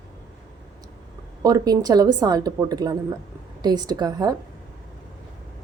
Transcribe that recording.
ஒரு பிஞ்சளவு சால்ட்டு போட்டுக்கலாம் நம்ம டேஸ்ட்டுக்காக.